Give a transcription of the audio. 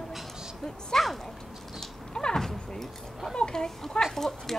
Fruit salad. I might have some fruit. But I'm okay. I'm quite full up, to be